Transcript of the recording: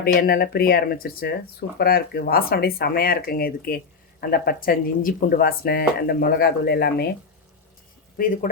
அப்படியே எண்ணெய்லாம் பிரிய ஆரம்பிச்சிருச்சு. சூப்பராக இருக்குது. வாசனை அப்படியே செமையாக இருக்குங்க இதுக்கே. அந்த பச்சை இஞ்சி பூண்டு வாசனை, அந்த மிளகாத்தூள் எல்லாமே. இப்போ இது கூட.